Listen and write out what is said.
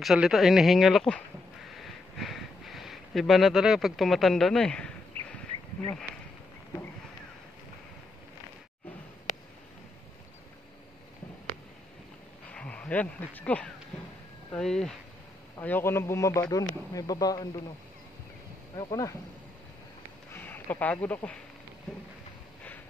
Salita, inihingal ako. Iba na talaga pag tumatanda na eh. Ano? Ayan, let's go. Ay, ayaw ko na bumaba doon. May babaan doon. Oh. Ayaw ko na. Papagod ako.